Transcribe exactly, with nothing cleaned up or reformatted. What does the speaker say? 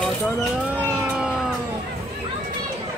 Ito na lang.